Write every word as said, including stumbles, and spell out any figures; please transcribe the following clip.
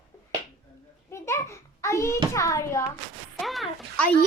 Bir de ayıyı çağırıyor. Değil mi? Ayı.